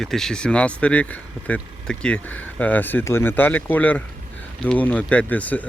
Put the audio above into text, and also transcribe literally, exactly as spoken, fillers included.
дві тисячі сімнадцятий рік, такий е, світлий металік колір, двигун п'ять.